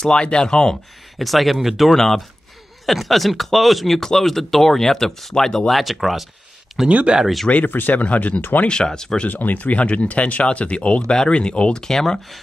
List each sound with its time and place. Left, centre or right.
0.0 s speech: left
1.1 s speech: centre
1.9 s speech: centre
5.7 s speech: centre
7.6 s speech: left
8.4 s speech: left
8.6 s speech: left
9.3 s speech: left
11.7 s speech: centre